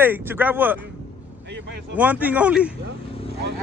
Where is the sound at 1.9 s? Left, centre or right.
Centre.